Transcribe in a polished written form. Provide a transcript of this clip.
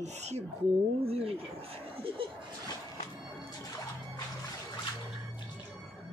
Все головы.